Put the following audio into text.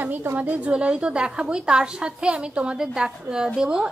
আমি তোমাদের জুয়েলারি তো দেখাবোই, তার সাথে আমি তোমাদের দেবো।